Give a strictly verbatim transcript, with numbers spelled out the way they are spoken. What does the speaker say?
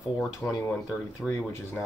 four twenty-one thirty-three, which is now